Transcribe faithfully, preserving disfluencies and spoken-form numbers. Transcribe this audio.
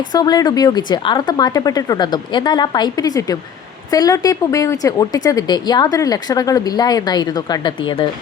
Blade ഉപയോഗിച്ച് അറുത്ത് മാറ്റപ്പെട്ടിട്ടുണ്ടെന്നും എന്നാൽ ആ പൈപ്പിന് ചുറ്റും സെല്ലോ ടേപ്പ് ഉപയോഗിച്ച് ഒട്ടിച്ചതിന്റെ യാതൊരു ലക്ഷണങ്ങളുമില്ല എന്നായിരുന്നു കണ്ടെത്തിയത്.